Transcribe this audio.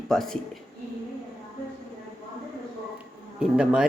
பாசி. இந்த மாதிரி.